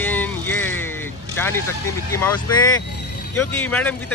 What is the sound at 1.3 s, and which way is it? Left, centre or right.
Vehicle, centre.